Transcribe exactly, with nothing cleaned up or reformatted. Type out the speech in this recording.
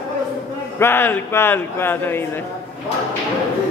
Quase, quase, quase ainda.